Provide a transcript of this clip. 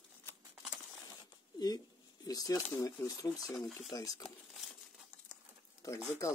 И, естественно, инструкция на китайском. Так, заказ.